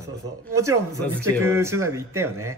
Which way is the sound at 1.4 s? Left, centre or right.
Centre.